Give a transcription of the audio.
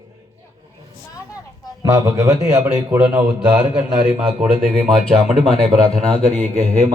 માં ભગવતી, આપણે કુળનો ઉદ્ધાર કરનારી માં કુળદેવી માં ચામુંડ માને પ્રાર્થના કરીએ કે હે.